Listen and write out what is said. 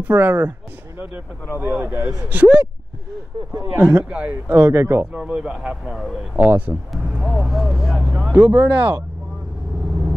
Forever. You're no different than all the other guys. Sweet. Yeah, I'm the guy. Okay, cool. It's normally about half an hour late. Awesome. Do a burnout.